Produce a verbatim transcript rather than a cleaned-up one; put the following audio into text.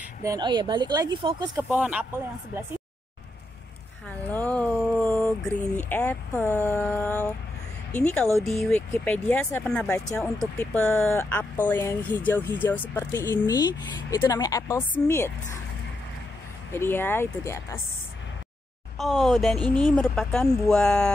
Dan oh ya, balik lagi fokus ke pohon apel yang sebelah sini. Halo, Greeny Apple. Ini kalau di Wikipedia saya pernah baca untuk tipe apel yang hijau-hijau seperti ini, itu namanya Apple Smith. Jadi ya, itu di atas. Oh, dan ini merupakan buah.